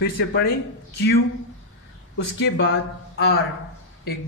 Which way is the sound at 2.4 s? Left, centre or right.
Left.